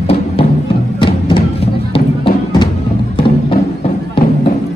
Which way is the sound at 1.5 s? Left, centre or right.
Left.